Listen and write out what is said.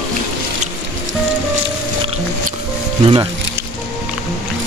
牛奶。